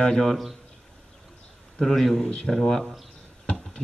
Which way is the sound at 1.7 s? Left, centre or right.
Centre.